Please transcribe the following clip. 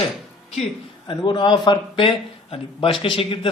Ki hani bunu A fark B hani başka şekilde.